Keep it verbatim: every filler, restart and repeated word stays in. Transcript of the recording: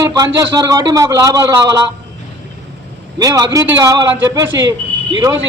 పనిచేస్తున్నారు కాబట్టి మాకు లాభాలు రావాలా, మేము అభివృద్ధి కావాలని చెప్పేసి ఈరోజు.